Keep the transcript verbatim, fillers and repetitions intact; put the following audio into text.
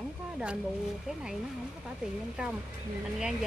Không có đền bù cái này, nó không có trả tiền nhân công. Thành ra giờ.